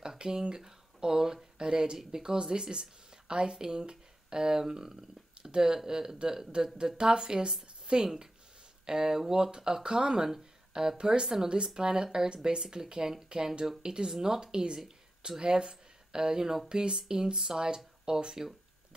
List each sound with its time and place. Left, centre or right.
0.2 s a man's voice: right
6.5 s speech: right
16.6 s speech: right
16.9 s speech: centre
17.7 s a sound: centre